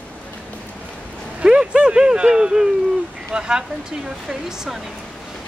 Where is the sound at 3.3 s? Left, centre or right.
Centre.